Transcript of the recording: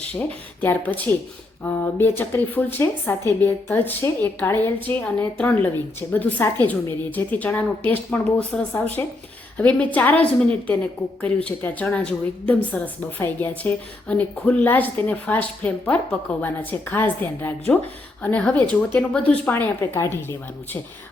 ત્યાર પછી બે ચકરી ફૂલ છે, સાથે બે તજ છે, એક કાળી એલચી અને ત્રણ લવિંગ છે. બધું સાથે જ ઉમેરીએ, જેથી ચણાનો ટેસ્ટ પણ બહુ સરસ આવશે. હવે મેં 4 જ મિનિટ તેને કૂક કર્યું છે, ત્યાં ચણા જુઓ, એકદમ સરસ બફાઈ ગયા છે અને ખુલ્લા જ તેને ફાસ્ટ ફ્લેમ પર પકવવાના છે, ખાસ ધ્યાન રાખજો. અને હવે જુઓ, તેનું બધું જ પાણી આપણે કાઢી લેવાનું છે.